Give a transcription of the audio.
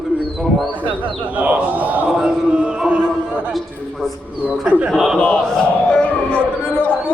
তুমি ক্ষমা করে দাও। আমাদের জন্য আল্লাহ দৃষ্টির ফয়সালা করে দাও। আল্লাহ, তুমি।